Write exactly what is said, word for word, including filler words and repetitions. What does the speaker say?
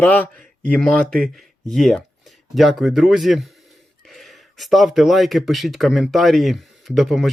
І мати Є. Дякую, друзі. Ставте лайки, пишіть коментарі, допоможіть.